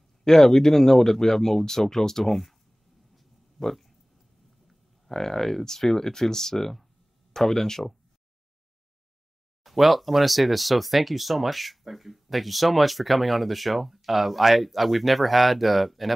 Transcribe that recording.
Yeah, we didn't know that we have moved so close to home, but it feels providential. Well, I'm going to say this. So thank you so much. Thank you. Thank you so much for coming onto the show. We've never had an